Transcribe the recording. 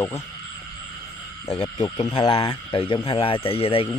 Chuột á, là gặp chuột trong Tha La, từ trong Tha La chạy về đây cũng.